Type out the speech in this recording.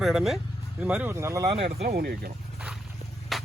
இடமே இது மாதிரி ஒரு நல்லலான இடத்துல ஊனி வைக்கணும்.